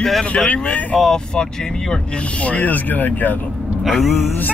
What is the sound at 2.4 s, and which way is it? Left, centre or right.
Speech, left.